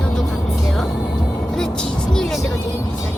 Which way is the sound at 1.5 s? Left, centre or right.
Centre.